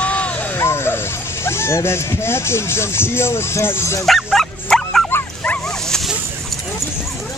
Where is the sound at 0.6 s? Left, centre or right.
Left.